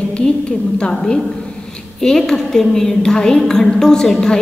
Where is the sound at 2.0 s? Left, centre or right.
Centre.